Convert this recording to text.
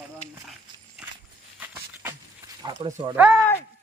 આપણે સોડો.